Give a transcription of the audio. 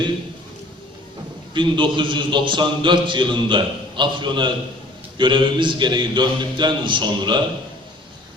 1994 yılında Afyon'a görevimiz gereği döndükten sonra.